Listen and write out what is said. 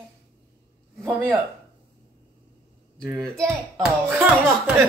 Pull me up. Do it. Do it. Oh, come on.